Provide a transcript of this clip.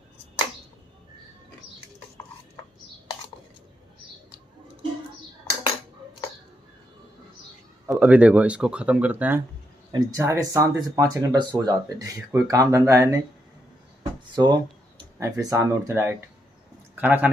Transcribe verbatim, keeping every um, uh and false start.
अब अभी देखो इसको ख़त्म करते हैं एंड जाके शांति से पाँच छः घंटा सो जाते हैं, ठीक है। कोई काम धंधा है नहीं, सो एंड फिर शाम में उठते हैं डायरेक्ट खाना खाने।